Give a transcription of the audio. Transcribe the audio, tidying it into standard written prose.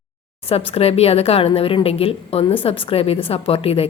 Subscribe ചെയ്യാതെ കാണുന്നവരുണ്ടെങ്കിൽ ഒന്ന് സബ്സ്ക്രൈബ് ചെയ്ത് സപ്പോർട്ട് ചെയ്തേക്കാം.